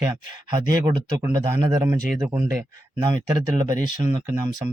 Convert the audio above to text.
ഹദിയ കൊടുത്തുകൊണ്ട്, ദാനധർമ്മം ചെയ്തുകൊണ്ട് നാം ഇത്തരത്തിലുള്ള പരീക്ഷണം നാം.